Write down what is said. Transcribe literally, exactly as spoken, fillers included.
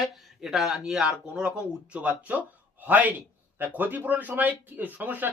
এটা নিয়ে আর কোনো রকম উচ্চবাচ্য হয়নি। তাই ক্ষতিপূরণ সময় সমস্যা।